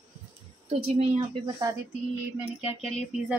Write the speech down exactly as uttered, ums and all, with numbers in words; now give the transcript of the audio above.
तो जी मैं यहाँ पे बता देती हूँ ये मैंने क्या क्या लिया। पिज़्ज़ा।